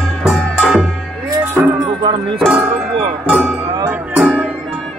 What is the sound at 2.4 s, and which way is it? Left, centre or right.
Music, centre.